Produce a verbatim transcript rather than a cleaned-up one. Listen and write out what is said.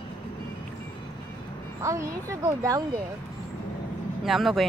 Mom, you need to go down there. No, I'm not going.